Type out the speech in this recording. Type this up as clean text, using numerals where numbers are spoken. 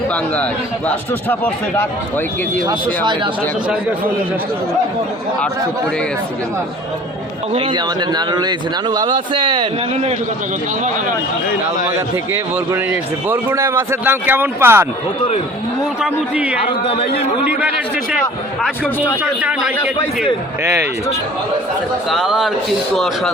পাঙ্গাস। 800 পড়ছে। কয় কেজি হচ্ছে আমরা একটু দেখবো। 800 পড়ে গেছে কিন্তু। এই যে আমাদের নানু রয়েছে। নানু, ভালো আছেন? কালমাগা থেকে বরগুনা নিয়ে এসেছে। বরগুনায় মাছের দাম কেমন পান? মোটামুটি শনিবারের যেতে আজকে 50 টাকা নাই কেজিতে। এই কালার কিন্তু অসাধারণ।